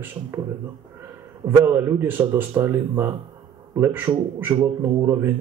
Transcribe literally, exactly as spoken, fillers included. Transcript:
Som povedal. Veľa ľudí sa dostali na lepšiu životnú úroveň.